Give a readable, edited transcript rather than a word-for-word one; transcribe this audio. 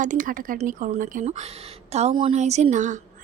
সারাদিন খাটাখাটনি করো না কেন, তাও মনে হয় যে না।